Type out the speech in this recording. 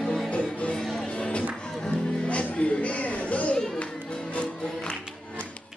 Clap your hands, oh.